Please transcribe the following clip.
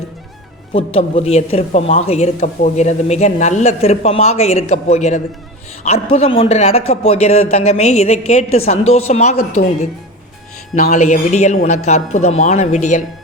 புத்தம் புதிய திருப்பமாக இருக்கப் போகிறது. மிக நல்ல திருப்பமாக இருக்கப் போகிறது. அற்புதம் ஒன்று நடக்கப் போகிறது தங்கமே. இதை கேட்டு சந்தோஷமாக தூங்கு. நாளைய விடியல் உனக்கு அற்புதமான விடியல்.